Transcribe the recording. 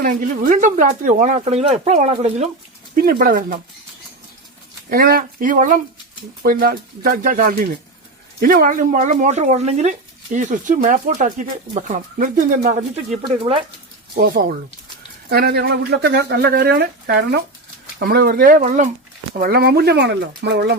ആണെങ്കിൽ വീണ്ടും രാത്രി ഓണാക്കണമെങ്കിലോ എപ്പോഴും ഓണാക്കണമെങ്കിലും പിന്നെ ഇവിടെ വരണം. എങ്ങനെ ഈ വെള്ളം പിന്നെ ചാർജിന് ഇനി വെള്ളം മോട്ടോർ ഓടണമെങ്കിൽ ഈ സ്വിച്ച് മേപ്പോട്ടാക്കിയിട്ട് വെക്കണം. നിർത്തി നടന്നിട്ട് കീപ്പിട്ട് ഇവിടെ ഓഫാവുള്ളൂ. അങ്ങനെ ഞങ്ങളെ വീട്ടിലൊക്കെ നല്ല കാര്യമാണ്. കാരണം നമ്മൾ വെറുതെ വെള്ളം അമൂല്യമാണല്ലോ. നമ്മൾ വെള്ളം.